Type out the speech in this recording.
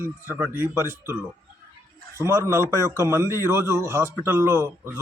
ఈ పరిస్థితుల్లో సుమారు 41 మంది ఈరోజు హాస్పిటల్లో.